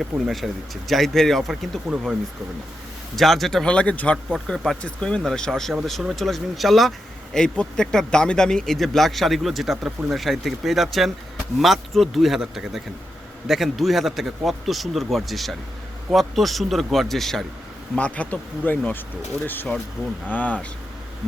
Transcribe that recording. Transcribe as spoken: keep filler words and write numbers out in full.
পূর্ণিমা শাড়ি দিচ্ছে। জাহিদ ভাইয়ের অফার কিন্তু কোনোভাবে মিস করবেন না। যার যেটা ভালো লাগে ঝটপট করে পারচেস করবেন, নাহলে সরাসরি আমাদের শোরুমে চলে আসবেন ইনশাল্লাহ। এই প্রত্যেকটা দামি দামি এই যে ব্ল্যাক শাড়িগুলো যেটা আপনারা পূর্ণিমা শাড়ি থেকে পেয়ে যাচ্ছেন মাত্র দুই হাজার টাকা। দেখেন দেখেন দুই হাজার টাকা, কত সুন্দর গর্জের শাড়ি, কত সুন্দর গর্জের শাড়ি। মাথা তো পুরাই নষ্ট, ওরে সর্বনাশ।